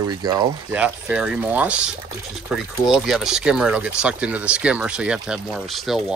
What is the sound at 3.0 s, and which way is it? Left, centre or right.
Speech, centre.